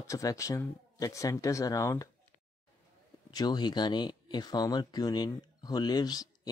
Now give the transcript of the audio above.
Lots of action that centers around Joe Higane, a former Chunin who lives